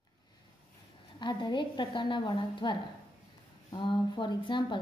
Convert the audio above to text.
આ દરેક પ્રકારના વળાંક દ્વારા, ફોર એક્ઝામ્પલ.